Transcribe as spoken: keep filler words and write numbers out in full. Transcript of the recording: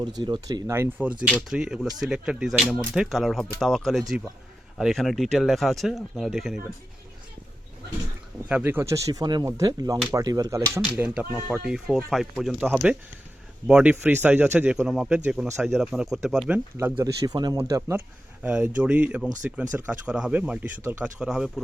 Zero three nine four zero three এগুলো selected ডিজাইনের মধ্যে কালার হবে তাওয়াক্কালে জিবা। আর এখানে ডিটেল লেখা আছে, আপনারা দেখে নেবেন। ফ্যাব্রিক হচ্ছে শিফনের মধ্যে, long party wear collection. Length আপনার forty four five পর্যন্ত হবে। Body free size আছে, যে কোনো মাপের যে কোনো সাইজের আপনারা করতে পারবেন। লাক্সারি শিফনের মধ্যে আপনার জড়ি এবং সিকোয়েন্সের কাজ করা হবে, মাল্টি সুতার কাজ করা হবে পুরো।